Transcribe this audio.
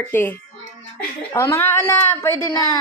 O, mga ana, pwede na.